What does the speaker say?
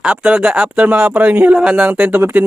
After mga kaprime, kailangan ng 10 to 15.